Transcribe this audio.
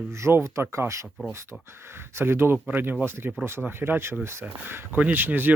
Жовта каша просто. Солідолу попередні власники просто нахерячили все. Конічні зір.